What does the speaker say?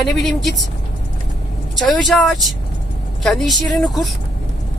Ne bileyim git çay ocağı aç. Kendi iş yerini kur.